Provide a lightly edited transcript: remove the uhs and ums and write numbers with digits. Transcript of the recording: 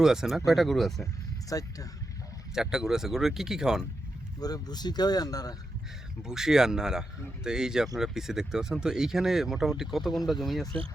গরু আছে না? কয়টা গরু আছে? চারটা। চারটা গরু আছে। গরুর কি কি খাওয়ান? গরু ভুসি খাওয়াই আর নাড়া। ভুসি আর নাড়া। তো এই যে আপনারা পিছে দেখতে পাচ্ছেন, তো এইখানে মোটামুটি কত ঘন্টা জমি আছে?